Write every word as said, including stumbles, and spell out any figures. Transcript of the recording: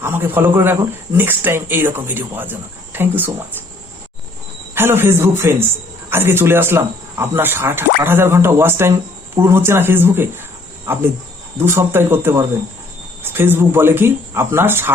আমাকে ফলো করে রাখুন নেক্সট টাইম এইরকম ভিডিও পাওয়ার জন্য। Thank you so much. Hello Facebook friends, আজকে চলে আসলাম। আপনার ষাট ষাট হাজার ঘন্টা ওয়াচ টাইম পূরণ হচ্ছে না ফেসবুকে, আপনি দু সপ্তাহে করতে পারবেন। ফেসবুক বলে কি আপনার ষাট।